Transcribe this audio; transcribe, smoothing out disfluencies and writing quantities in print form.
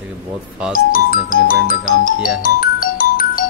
बहुत फास्ट इसने फिंगरप्रिंट में काम किया है।